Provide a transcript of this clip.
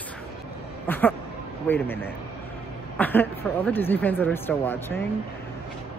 Wait a minute. For all the Disney fans that are still watching,